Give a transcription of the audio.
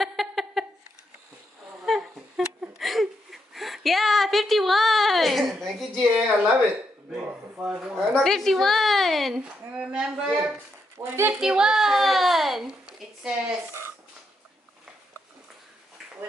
Yeah, 51. Thank you, Gia. I love it. 51. Remember when 51. It says.